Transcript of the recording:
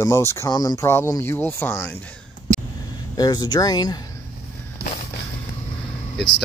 The most common problem you will find. There's the drain. It's